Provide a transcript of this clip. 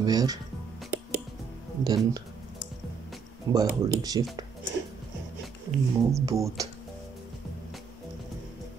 Where then by holding shift move both.